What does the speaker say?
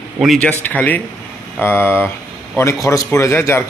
উনি জাস্ট খালি অনেক খরচ পড়ে যায়, যার।